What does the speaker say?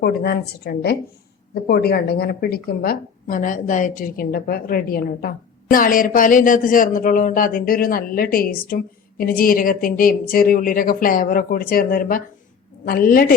പൊടി നനച്ചിട്ടുണ്ട്. ഇത് പൊടി കണ്ട് ഇങ്ങനെ പിടിക്കുമ്പോൾ ഇങ്ങനെ ഇതായിട്ടിരിക്കുന്നുണ്ട്. അപ്പോൾ റെഡിയാണ് കേട്ടോ. നാളികേരപ്പാൽ ഇതിന്റെ അകത്ത് ചേർന്നിട്ടുള്ളതുകൊണ്ട് അതിന്റെ ഒരു നല്ല ടേസ്റ്റും പിന്നെ ജീരകത്തിന്റെയും ചെറിയ ഉള്ളിയുടെ ഫ്ലേവറൊക്കെ കൂടി ചേർന്ന് വരുമ്പോൾ നല്ല.